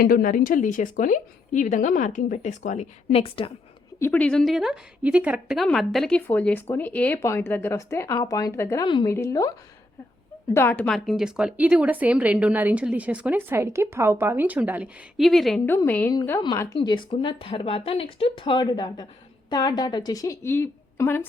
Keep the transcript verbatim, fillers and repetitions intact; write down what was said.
రెండున్నర ఇంచులు తీసేసుకొని ఈ విధంగా మార్కింగ్ పెట్టేసుకోవాలి. నెక్స్ట్ ఇప్పుడు ఇది ఉంది కదా, ఇది కరెక్ట్గా మధ్యలోకి ఫోల్డ్ చేసుకొని ఏ పాయింట్ దగ్గర వస్తే ఆ పాయింట్ దగ్గర మిడిల్లో డాట్ మార్కింగ్ చేసుకోవాలి. ఇది కూడా సేమ్ రెండున్నర ఇంచులు తీసేసుకొని సైడ్కి పావు పావు ఇంచు ఉండాలి. ఇవి రెండు మెయిన్గా మార్కింగ్ చేసుకున్న తర్వాత next third dot third dot వచ్చేసి ఈ మనం.